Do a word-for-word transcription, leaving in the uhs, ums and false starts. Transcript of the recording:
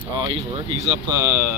Oh, he's working. He's up uh,